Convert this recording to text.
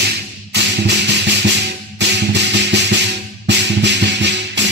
(no speech)